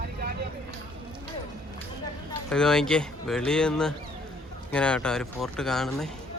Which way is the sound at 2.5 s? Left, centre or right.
Centre.